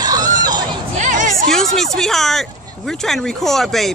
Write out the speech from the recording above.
Excuse me, sweetheart. We're trying to record, baby.